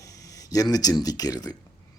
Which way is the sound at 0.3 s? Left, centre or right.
Left.